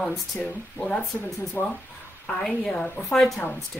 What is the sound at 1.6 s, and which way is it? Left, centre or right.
Speech, left.